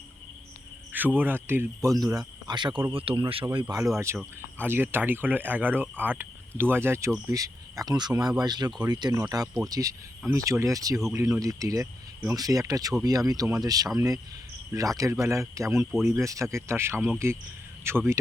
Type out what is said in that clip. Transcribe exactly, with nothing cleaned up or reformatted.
শুভরাত্রির বন্ধুরা, আশা করব তোমরা সবাই ভালো আছো। আজকের তারিখ হলো এগারো আট দু হাজার চব্বিশ। এখন সময় বাজলো ঘড়িতে নটা পঁচিশ। আমি চলে এসেছি হুগলি নদীর তীরে এবং সেই একটা ছবি আমি তোমাদের সামনে রাতের বেলা কেমন পরিবেশ থাকে তার সামগ্রিক ছবিটা।